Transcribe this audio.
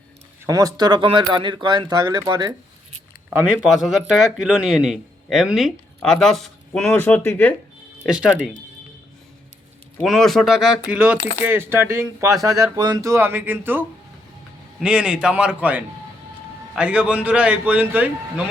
সমস্ত রকমের রানির কয়েন থাকলে পারে আমি 5000 টাকা কিলো নিয়ে নিই। এমনি আদার্স 1500 থেকে স্টার্টিং, 1500 টাকা কিলো থেকে স্টার্টিং 5000 পর্যন্ত আমি কিন্তু নিয়ে নিই তামার কয়েন। আজকে বন্ধুরা এই পর্যন্তই।